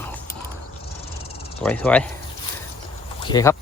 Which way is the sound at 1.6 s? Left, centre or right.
Centre.